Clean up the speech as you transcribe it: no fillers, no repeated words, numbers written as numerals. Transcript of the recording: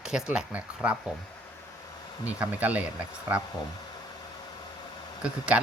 เคสแลกนะครับผม นี่ครับ Mega Raid นะครับผม ก็คือการ์ด